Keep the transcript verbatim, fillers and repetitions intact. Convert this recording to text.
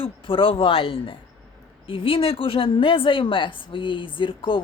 Провальне. І Віник уже не займе своєї зіркової.